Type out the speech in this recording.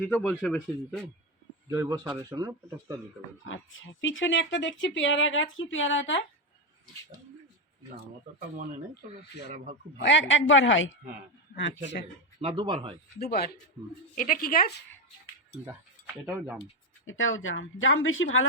দিতে বলছে বেশি দিতে, জৈব সারের সঙ্গে পটাশটা দিতে বলছে। আচ্ছা, পিছনে একটা দেখছি পেয়ারা গাছ, কি পেয়ারা এটা? না, অতটা মনে নেই, তবে পেয়ারা ভাব খুব ভালো। একবার হয়? হ্যাঁ। আচ্ছা। না, দুবার হয়। দুবার। হুম। এটা কি গাছ? এটাও জাম। এটাও জাম। জাম বেশি ভালো।